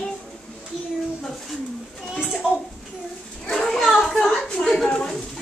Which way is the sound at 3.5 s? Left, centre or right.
Centre.